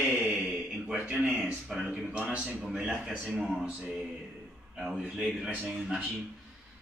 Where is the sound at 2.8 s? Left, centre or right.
Centre.